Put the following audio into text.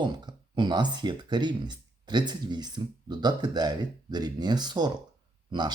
У нас є така рівність. 38 додати 9 дорівнює 40. Наша